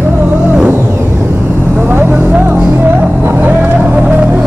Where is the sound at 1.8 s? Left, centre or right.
Right.